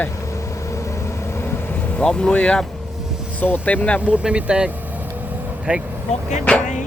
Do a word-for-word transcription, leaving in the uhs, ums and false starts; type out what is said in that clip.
พร้อมลุยครับ โซ่เต็มนะ บูทไม่มีแตก เทค บอกแก๊สไหม